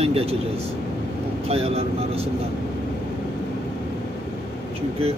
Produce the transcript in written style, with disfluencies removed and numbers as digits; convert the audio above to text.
Geçeceğiz. O kayaların arasından. Çünkü